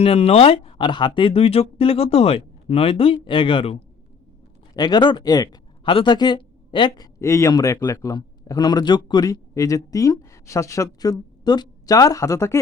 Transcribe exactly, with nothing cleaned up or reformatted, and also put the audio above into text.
নয়, আর হাতে দুই যোগ দিলে কত হয়? নয় দুই এগারো, এগারোর এক, হাতে থাকে এক, এই আমরা এক লিখলাম। এখন আমরা যোগ করি, এই যে তিন, সাত সাত চোদ্দোর চার, হাতে থাকে।